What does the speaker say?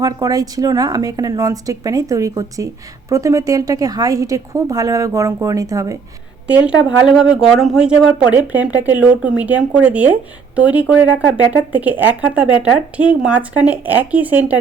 কড়াই ছিল না, আমি এখানে ননস্টিক প্যানেই তৈরি করছি। প্রথমে তেলটাকে হাই হিটে খুব ভালোভাবে গরম করে নিতে হবে। তেলটা ভালোভাবে গরম হয়ে যাওয়ার পরে ফ্লেমটাকে low to medium করে দিয়ে তৈরি করে রাখা ব্যাটার থেকে এক হাতা ব্যাটার ঠিক মাঝখানে একই সেন্টারে।